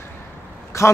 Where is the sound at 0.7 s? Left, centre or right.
Left.